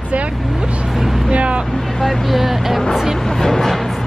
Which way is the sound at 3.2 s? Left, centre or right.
Centre.